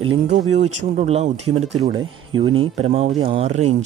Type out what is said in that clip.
ലിംഗം ഉപയോഗിച്ചുകൊണ്ടുള്ള ഉദ്ദീപനത്തിലൂടെ യോനി പരമാവധി 6.5 ഇഞ്ച്.